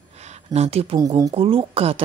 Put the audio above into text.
Nanti punggungku luka.